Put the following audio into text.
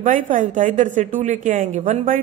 By 5 था, इधर से 2 लेके आएंगे 1 बाई।